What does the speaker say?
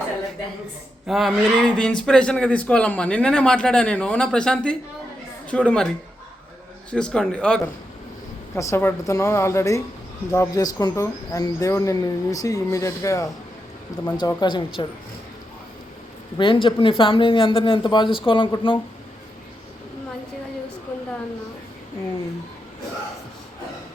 చాలా thanks. మీరు ఇది ఇన్స్పిరేషన్గా తీసుకోవాలమ్మా. నిన్ననే మాట్లాడా నేను, అవునా ప్రశాంతి? చూడు మరి, చూసుకోండి. ఓకే, కష్టపడుతున్నావు ఆల్రెడీ జాబ్ చేసుకుంటూ, అండ్ దేవుడు నిన్ను చూసి ఇమీడియట్గా ఇంత మంచి అవకాశం ఇచ్చాడు. ఇప్పుడు ఏం చెప్పు, నీ ఫ్యామిలీని అందరినీ ఎంత బాగా చూసుకోవాలనుకుంటున్నావు? మంచిగా చూసుకుంటా అన్న.